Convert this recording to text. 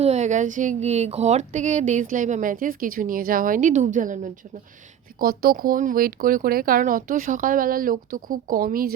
হয়ে গেছে গিয়ে ঘর থেকে দেশলাই বা ম্যাচেস কিছু নিয়ে যাওয়া হয়নি ধূপ জ্বালানোর জন্য। কতক্ষণ ওয়েট করে করে, কারণ অত সকালবেলা লোক তো খুব কমই।